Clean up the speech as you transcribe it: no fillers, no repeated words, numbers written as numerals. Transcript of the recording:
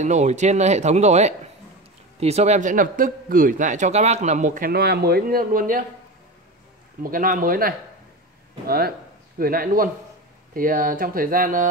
Nổi trên hệ thống rồi ấy, thì shop em sẽ lập tức gửi lại cho các bác là một cái loa mới luôn nhé, một cái loa mới này. Đấy, gửi lại luôn. Thì trong thời gian.